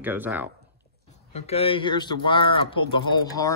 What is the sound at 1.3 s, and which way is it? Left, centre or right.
A man's voice, centre.